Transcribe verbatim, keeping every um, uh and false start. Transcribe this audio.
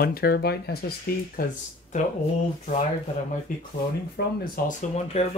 One terabyte S S D, 'cause the old drive that I might be cloning from is also one terabyte.